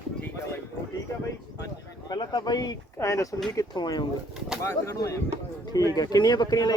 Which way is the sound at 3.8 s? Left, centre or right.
Left.